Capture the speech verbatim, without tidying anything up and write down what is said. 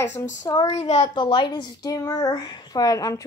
Guys, I'm sorry that the light is dimmer, but I'm